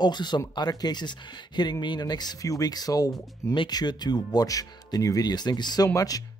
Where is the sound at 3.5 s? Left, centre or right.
Left.